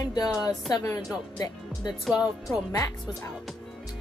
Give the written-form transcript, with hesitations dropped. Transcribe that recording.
The 12 Pro Max was out.